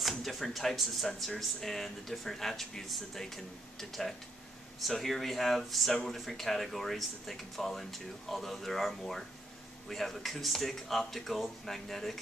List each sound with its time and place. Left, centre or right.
0.0 s speech: centre